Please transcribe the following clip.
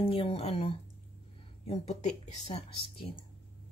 Yung ano, yung puti sa skin.